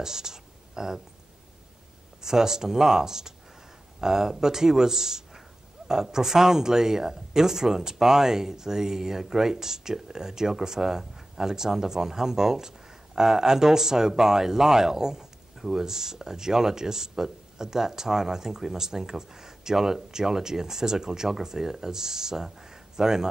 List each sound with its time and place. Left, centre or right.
0.0 s speech: centre
2.2 s speech: centre